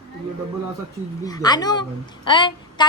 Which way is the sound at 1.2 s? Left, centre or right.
Centre.